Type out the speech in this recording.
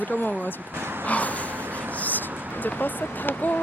우려먹어가지고. 이제 버스 타고.